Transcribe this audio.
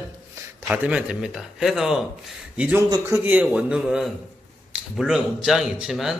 닫으면 됩니다. 해서 이 정도 크기의 원룸은 물론 옷장이 있지만.